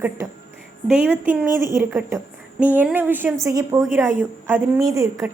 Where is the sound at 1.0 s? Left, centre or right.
Centre.